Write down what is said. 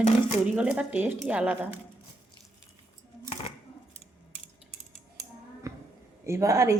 জিনিস তৈরি করলে তার টেস্টই আলাদা। এবার এই।